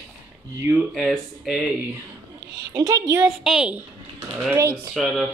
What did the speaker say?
USA. Intech USA. All right, let's try to.